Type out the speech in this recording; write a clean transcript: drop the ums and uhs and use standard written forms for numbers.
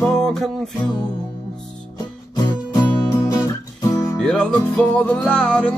More confused. Yet I look for the light in